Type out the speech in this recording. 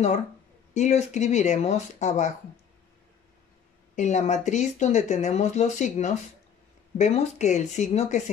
Menor y lo escribiremos abajo. En la matriz donde tenemos los signos, vemos que el signo que se